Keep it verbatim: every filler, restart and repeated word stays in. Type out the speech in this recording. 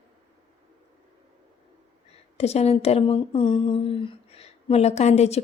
त्याच्यानंतर मग मला कांद्याची.